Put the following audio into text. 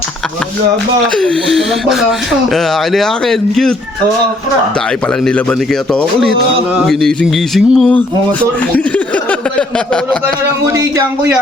Wala ba? Bukas na lang pala. Ah, akin na akin, cute. Oo, pre. Dahil palang nilaban ni Kuya Toklit. Ginising-gising mo. Oh, matulog ka na lang uli dyan, kuya.